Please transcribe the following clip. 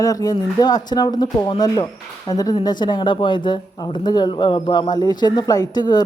ഇറങ്ങിയ നിന്റെ അച്ഛൻ അവിടുന്ന് പോന്നല്ലോ. എന്നിട്ട് നിന്റെ അച്ഛൻ എങ്ങടാ പോയത്? അവിടുന്ന് മലേഷ്യയിൽ നിന്ന് ഫ്ലൈറ്റ് കയറി.